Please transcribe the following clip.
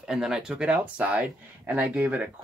And then I took it outside and I gave it a